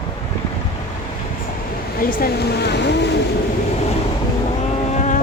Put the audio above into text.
Alisan ng mga ano, mga